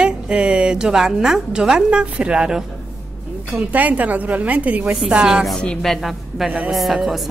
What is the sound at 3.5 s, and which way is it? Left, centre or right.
A woman's voice, right.